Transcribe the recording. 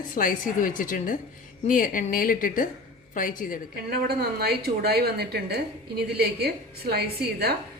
Slice ചെയ്ത് വെച്ചിട്ടുണ്ട്. ഇനി എണ്ണയിലിട്ടിട്ട് ഫ്രൈ ചെയ്തെടുക്കാം. എണ്ണ ഇവിടെ നന്നായി ചൂടായി വന്നിട്ടുണ്ട്. ഇനി ഇതിലേക്ക് സ്ലൈസ് ചെയ്ത